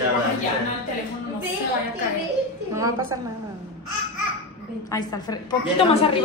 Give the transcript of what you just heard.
Ay, ya, no, el teléfono no se vaya a caer. No va a pasar nada. Ahí está el poquito más arriba.